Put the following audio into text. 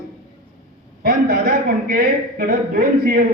पण दादा कोंडके कडे दोन सीए.